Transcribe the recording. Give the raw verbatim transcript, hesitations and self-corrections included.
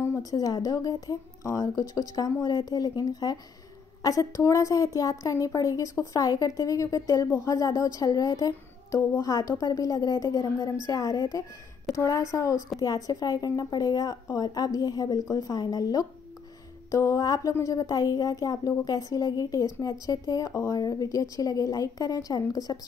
मुझसे ज़्यादा हो गए थे और कुछ कुछ कम हो रहे थे, लेकिन खैर। अच्छा, थोड़ा सा एहतियात करनी पड़ेगी इसको फ्राई करते हुए, क्योंकि तिल बहुत ज़्यादा उछल रहे थे तो वो हाथों पर भी लग रहे थे, गरम गरम से आ रहे थे, तो थोड़ा सा उसको एहतियात से फ्राई करना पड़ेगा। और अब ये है बिल्कुल फाइनल लुक। तो आप लोग मुझे बताइएगा कि आप लोगों को कैसी लगी, टेस्ट में अच्छे थे। और वीडियो अच्छी लगे लाइक करें, चैनल को सब्सक्राइब।